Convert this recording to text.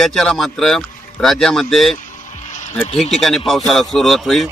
उद्याच्याला मात्र राज्यामध्ये ठिकठिकाणी पावसाला सुरुवात होईल.